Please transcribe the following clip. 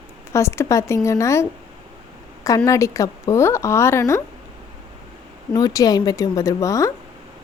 First பார்த்திங்கன்னா கண்ணாடி cup ஆறணும் 159 ரூபா.